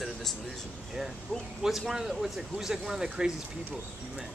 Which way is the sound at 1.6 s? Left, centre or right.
Centre.